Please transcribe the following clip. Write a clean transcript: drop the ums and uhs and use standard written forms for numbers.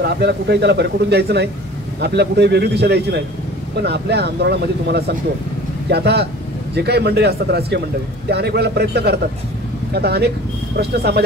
तर आपल्याला कुठेही त्याला भरकटून द्यायचं नाही, आपल्याला कुठेही वेगळी दिशा द्यायची नाही. पण आपल्या आंदोलनामध्ये तुम्हाला सांगतो की आता जे काही मंडळी असतात, राजकीय मंडळी, ते अनेक वेळेला प्रयत्न करतात. आता अनेक प्रश्न समाज.